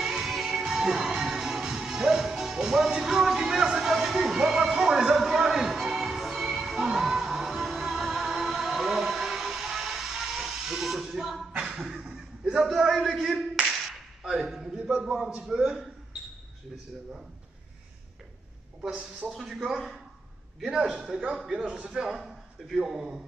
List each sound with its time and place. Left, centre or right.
0.0 s music: centre
11.5 s a sound: centre
13.1 s clapping: centre
13.7 s whip: centre
14.8 s a sound: centre
15.2 s a man's voice: centre
18.9 s a man's voice: centre
22.0 s a man's voice: centre